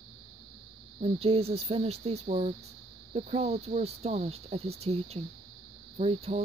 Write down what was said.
When Jesus finished these words, the crowds were astonished at his teaching, for he taught